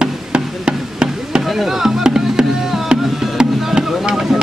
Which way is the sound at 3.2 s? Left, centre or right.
Centre.